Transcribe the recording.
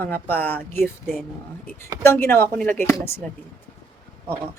Mga pa-gift din, no? Ito ang ginawa ko, nilagay ko na sila dito. Oo.